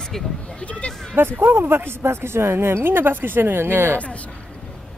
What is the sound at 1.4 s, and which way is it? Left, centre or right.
Speech, right.